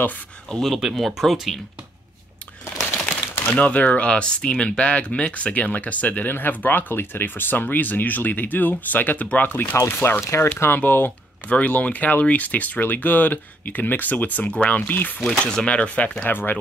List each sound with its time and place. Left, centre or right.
0.5 s speech: centre
3.5 s speech: left
9.8 s speech: left
10.2 s speech: left
10.8 s speech: left
14.8 s speech: left
15.1 s speech: centre
16.3 s speech: left